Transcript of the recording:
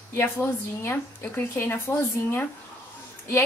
E a florzinha, eu cliquei na florzinha. E é